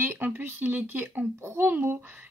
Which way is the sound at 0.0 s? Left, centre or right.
Right.